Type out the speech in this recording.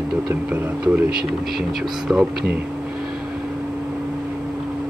Do temperatury 70 stopni.